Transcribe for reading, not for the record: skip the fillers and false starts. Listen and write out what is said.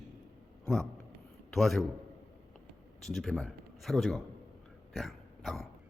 홍합, 도화새우, 진주배말, 살오징어, 대양, 방어.